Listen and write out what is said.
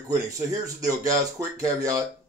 Quitting. So here's the deal, guys. Quick caveat.